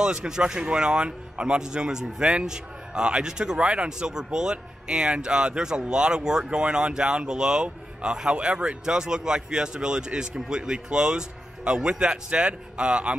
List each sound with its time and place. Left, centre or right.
0.0 s speech: centre
4.1 s speech: centre